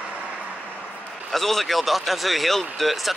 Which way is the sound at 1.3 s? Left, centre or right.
Centre.